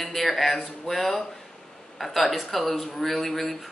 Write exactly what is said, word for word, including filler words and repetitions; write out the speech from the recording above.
In there as well. I thought this color was really, really